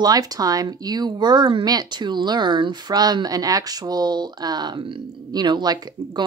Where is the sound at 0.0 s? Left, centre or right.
Right.